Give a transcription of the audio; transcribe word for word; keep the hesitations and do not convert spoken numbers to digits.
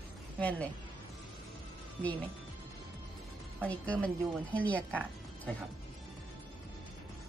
แม่นเลย ดีไหม พอนิกเกอร์มันโยนให้ rear guard ใช่ครับ